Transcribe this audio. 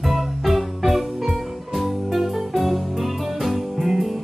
(no speech)